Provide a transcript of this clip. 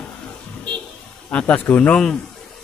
Atas gunung.